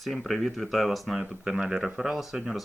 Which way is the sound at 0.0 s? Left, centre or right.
Centre.